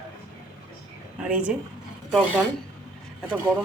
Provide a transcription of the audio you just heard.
আর এই যে টক ডাল, এত গরম।